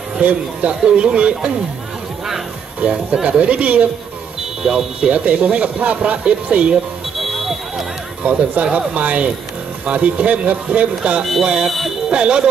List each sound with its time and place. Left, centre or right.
0.2 s speech: right
0.8 s speech: right
2.8 s speech: right
4.6 s speech: centre
5.1 s speech: right
7.2 s smoke detector: centre
8.2 s speech: right
11.6 s speech: centre
12.1 s speech: right